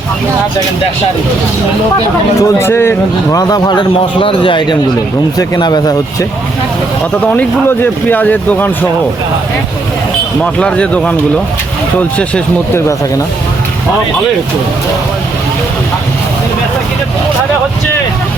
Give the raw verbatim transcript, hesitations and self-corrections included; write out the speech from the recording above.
চলছে ঘোড়াধাপ হাটের মশলার যে আইটেমগুলো ধুমছে কেনা বেচা হচ্ছে, অর্থাৎ অনেকগুলো যে পেঁয়াজের দোকান সহ মশলার যে দোকানগুলো চলছে শেষ মুহূর্তের বেচা কেনা। ভালোই হচ্ছে। হচ্ছে।